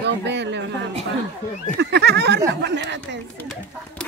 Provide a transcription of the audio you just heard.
Dobel, Leonardo. Warna poner atención.